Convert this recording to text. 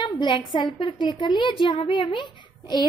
Blank cell पर click कर लिया जहाँ भी हमें ए।